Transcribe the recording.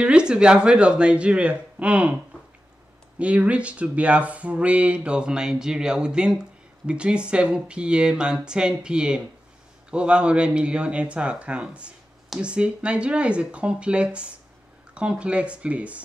Rich to be afraid of Nigeria. E rich to be afraid of Nigeria. Between 7 p.m. and 10 p.m., over 100 million enter accounts. You see, Nigeria is a complex, complex place.